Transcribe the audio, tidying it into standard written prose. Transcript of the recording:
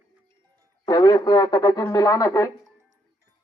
त्यावेळेस कदाचित मी लहान असेल.